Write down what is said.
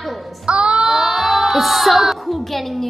Oh! It's so cool getting new